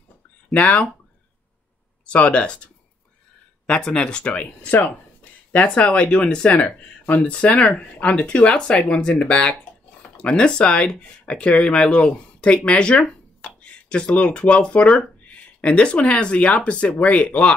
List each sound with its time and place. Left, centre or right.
0.5 s speech: left
2.0 s speech: centre